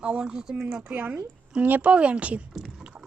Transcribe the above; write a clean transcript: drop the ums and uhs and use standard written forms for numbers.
A łącznie z tymi Nokiami? Nie powiem ci.